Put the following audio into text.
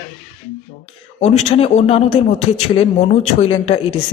অনুষ্ঠানে অন্যান্যদের মধ্যে ছিলেন মনোজ ছৈলেংটা এডিসি।